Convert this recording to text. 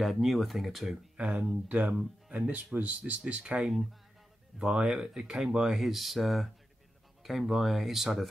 Dad knew a thing or two, and this came via his side of the